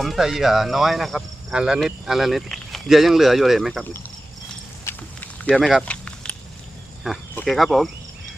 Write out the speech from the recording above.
ผมใส่เหยื่อน้อยนะครับ อันละนิดอันละนิดเหยื่อยังเหลืออยู่เลยไหมครับ เหยื่อไหมครับ อ่ะโอเคครับผม